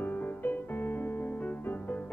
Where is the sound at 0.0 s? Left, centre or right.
Left.